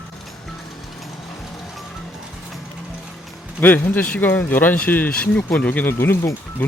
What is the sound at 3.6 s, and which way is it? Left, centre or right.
Speech, left.